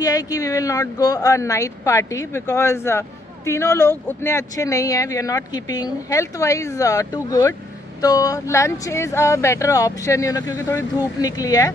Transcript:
है कि we will not go a night party because तीनों लोग उतने अच्छे नहीं हैं, we are not keeping health wise too good. तो lunch is a better option, क्योंकि थोड़ी धूप निकली है।